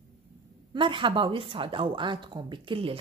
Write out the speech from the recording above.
مرحبا ويسعد أوقاتكم بكل.